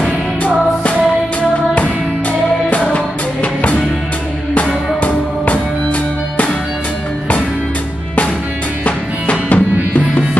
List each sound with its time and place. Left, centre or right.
2.7 s music: left
5.0 s music: left
8.8 s music: left